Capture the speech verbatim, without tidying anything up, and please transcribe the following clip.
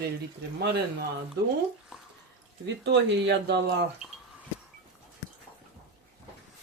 Літри маринаду. В итоге я дала.